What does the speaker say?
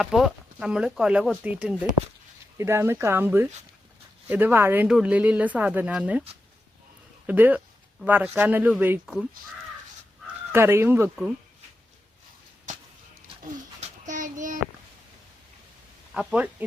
അപ്പോൾ നമ്മൾ കൊല കൊത്തിയിട്ടുണ്ട്. ഇതാണ് കാമ്പ്. ഇത് വാഴേന്റെ ഉള്ളിലുള്ള സാധനമാണ്. ഇത് വറക്കാനെല്ലാം ഉപയോഗിക്കും, കറിയും വെക്കും. അപ്പോൾ.